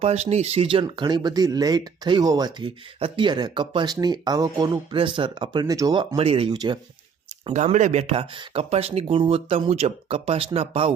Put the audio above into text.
કપાસની સિઝન ઘણી બધી લેટ થઈ હોવાથી અત્યારે કપાસની આવકોનું પ્રેશર આપણને જોવા મળી રહ્યું છે. ગામડે બેઠા કપાસની ગુણવત્તા મુજબ કપાસના ભાવ.